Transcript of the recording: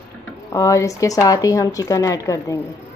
और इसके साथ ही हम चिकन ऐड कर देंगे।